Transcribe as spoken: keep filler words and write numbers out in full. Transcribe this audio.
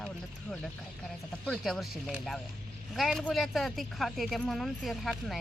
लावलं थोडं, काय करायचं आता, पुढच्या वर्षी लय लावूया. गायल गुल्याचं ती खाते ते म्हणून ती राहत नाही.